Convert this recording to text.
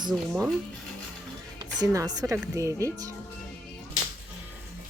Зумом. Ціна 49.